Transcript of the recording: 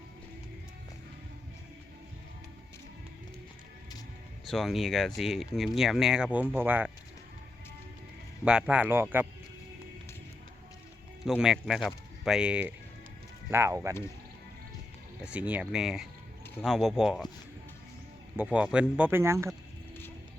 ช่วงนี้ก็สิเงียบๆแน่ครับผมเพราะว่า บาดผ้าลอกกับ ลุงแม็กนะครับ ไป ล่าวกัน ก็สิเงียบแน่ เฮาบ่พอเพิ่นบ่เป็นหยังครับ